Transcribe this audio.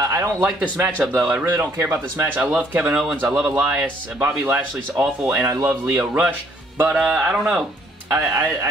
I don't like this matchup, though. I really don't care about this match. I love Kevin Owens. I love Elias. Bobby Lashley's awful, and I love Lio Rush. But I don't know. I